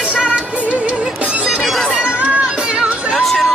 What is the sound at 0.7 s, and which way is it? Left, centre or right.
Music, right.